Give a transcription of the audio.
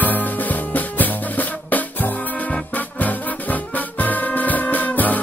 (no speech)